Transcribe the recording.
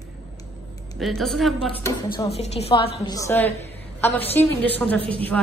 But it doesn't have much difference on 5500, so I'm assuming this one's a 55.